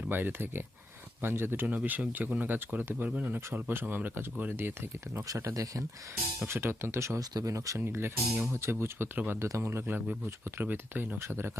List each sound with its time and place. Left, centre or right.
0.1 s speech: right
1.6 s speech: right
3.5 s speech: right
5.3 s speech: right
6.5 s speech: right
7.2 s speech: right
7.9 s speech: right
9.4 s speech: right